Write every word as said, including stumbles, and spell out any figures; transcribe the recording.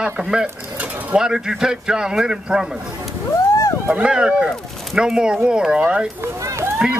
Malcolm X? Why did you take John Lennon from us? America, no more war, all right? Peace.